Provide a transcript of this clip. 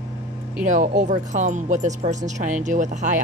you know, overcome what this person's trying to do with a high